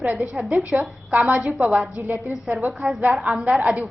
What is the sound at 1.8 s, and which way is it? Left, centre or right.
Speech, right.